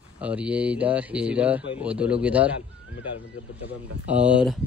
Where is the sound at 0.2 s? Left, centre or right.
Centre.